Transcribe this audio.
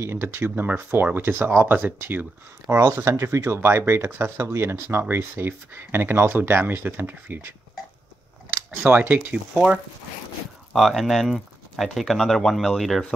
Into tube number 4, which is the opposite tube, or else the centrifuge will vibrate excessively and it's not very safe, and it can also damage the centrifuge. So I take tube 4, and then I take another 1 milliliter.